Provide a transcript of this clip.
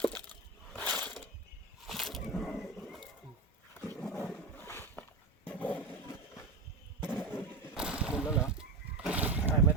หมดแล้วเหรอ ได้ไหม